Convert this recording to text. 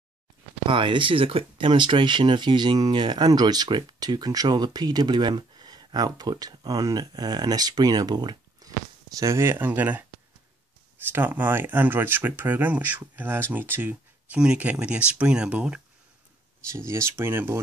Hi, this is a quick demonstration of using Android script to control the PWM output on an Espruino board. So here I'm going to start my Android script program, which allows me to communicate with the Espruino board. This is the Espruino board.